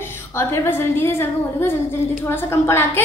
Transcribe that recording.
और फिर मैं जल्दी से सर को बोलूँगा जल्दी जल्दी थोड़ा सा कम पढ़ा के।